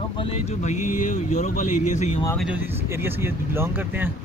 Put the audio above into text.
Europe वाले जो भाई हैं ये यूरोप वाले एरिया से ही हैं, वहाँ के जो जिस एरिया से ये बिलोंग करते हैं।